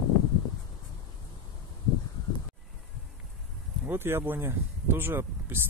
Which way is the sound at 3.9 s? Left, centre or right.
Right.